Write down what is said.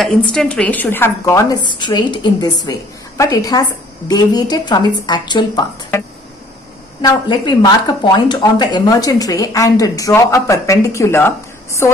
The incident ray should have gone straight in this way, but it has deviated from its actual path. Now let me mark a point on the emergent ray and draw a perpendicular so